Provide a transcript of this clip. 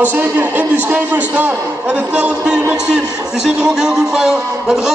Zeker in die Schepers daar. En het Talent BMX team, die zit er ook heel goed bij hoor. Met